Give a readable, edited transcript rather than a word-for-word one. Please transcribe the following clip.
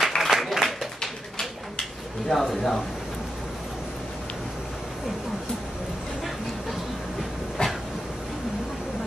等一下，等一下。